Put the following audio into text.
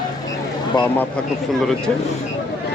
বা মাথা খুব সুন্দর হচ্ছে।